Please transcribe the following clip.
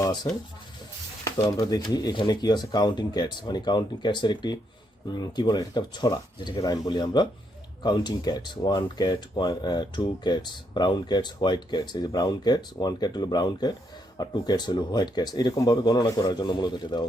আছে। তো আমরা দেখি এখানে কি আছে, কাউন্টিং ক্যাটস, মানে কাউন্টিং ক্যাটসের একটি কি বলে, একটা ছড়া, যেটাকে রাইম বলি আমরা। Counting cats, one cat, one, two cats, brown cats, white cats. এই যে brown cats, one cat হলো ব্রাউন ক্যাট আর টু ক্যাটস হলো হোয়াইট ক্যাটস। এরকমভাবে গণনা করার জন্য মূলত এটা দেওয়া।